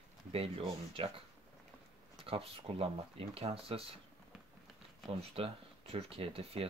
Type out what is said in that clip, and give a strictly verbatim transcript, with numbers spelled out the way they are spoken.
belli olmayacak. Kapsız kullanmak imkansız. Sonuçta Türkiye'de fiyatı